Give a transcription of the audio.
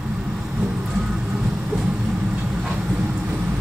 (no speech)